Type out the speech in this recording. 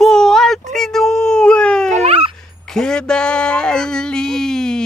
Oh, altri due! Che belli!